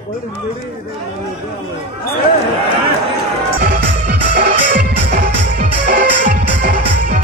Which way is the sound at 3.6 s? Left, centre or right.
Right.